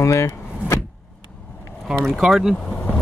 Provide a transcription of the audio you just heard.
On there. Harman Kardon.